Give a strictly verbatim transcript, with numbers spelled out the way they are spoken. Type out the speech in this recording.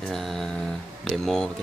Là demo.